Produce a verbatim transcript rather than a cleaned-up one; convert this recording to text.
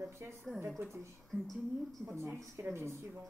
La pièce d'à côté. Continue to the next Continue jusqu'à la pièce room. Suivante.